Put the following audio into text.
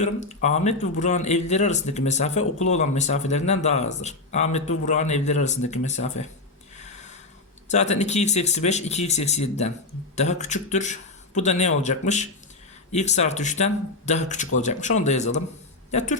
Ahmet ve Burak'ın evleri arasındaki mesafe okula olan mesafelerinden daha azdır. Ahmet ve Burak'ın evleri arasındaki mesafe. Zaten 2x eksi 5 2x eksi 7'den daha küçüktür. Bu da ne olacakmış? X artı 3'ten daha küçük olacakmış. Onu da yazalım. Ya Türk